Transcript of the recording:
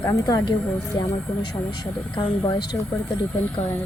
আমি তো আগেও বলছি আমার কোনো সমস্যা নেই, কারণ বয়সটার উপরে তো ডিপেন্ড করে না।